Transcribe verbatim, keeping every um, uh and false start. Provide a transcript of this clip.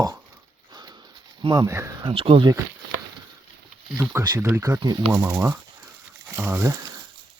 O! Mamy, aczkolwiek dupka się delikatnie ułamała, ale.